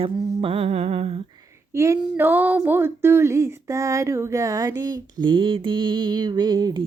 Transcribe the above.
అమ్మా. ఎన్నో ముద్దులిస్తారు గాని లేది వేడి.